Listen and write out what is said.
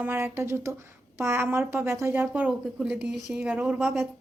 আমার একটা জুতো আমার পা ব্যথা হয়ে যাওয়ার পর ওকে খুলে দিয়েছি, এবার ওর পা।